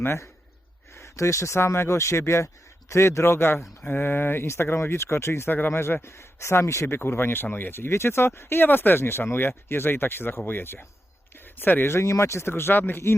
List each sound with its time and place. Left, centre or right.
0.9 s speech: left
5.5 s speech: left
5.8 s speech: left
6.9 s speech: left
11.9 s speech: left